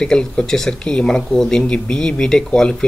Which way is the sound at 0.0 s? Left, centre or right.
Centre.